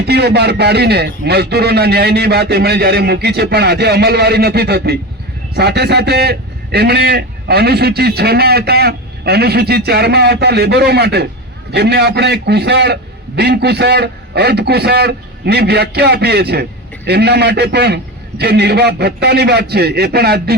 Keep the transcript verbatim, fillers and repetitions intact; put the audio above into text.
નીતિઓ બહાર પાડીને મજદૂરોના ન્યાયની વાત એમણે જ્યારે મૂકી છે, પણ આજે અમલવારી નથી થતી. સાથે સાથે એમણે અનુસૂચિત છ માં આવતા, અનુસૂચિત ચારમાં આવતા લેબરો માટે, જેમને આપણે કુશળ, બિનકુશળ, અર્ધકુશળ ની વ્યાખ્યા આપીએ છીએ, એમના માટે પણ જે નિર્વાહ ભત્તાની વાત છે એ પણ આજ.